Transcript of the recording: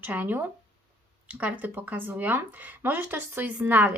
Karty pokazują. Możesz też coś znaleźć.